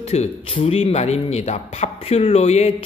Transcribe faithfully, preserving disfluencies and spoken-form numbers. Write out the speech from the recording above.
줄임말입니다. Popular의.